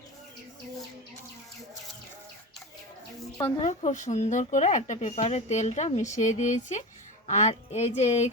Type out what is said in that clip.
বন্ধুরা, খুব সুন্দর করে একটা পেপারে তেলটা মিশিয়ে দিয়েছি। আর এই যে এই